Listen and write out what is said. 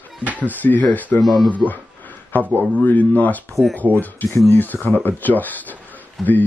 You can see here Stone Island have got a really nice pull cord you can use to kind of adjust the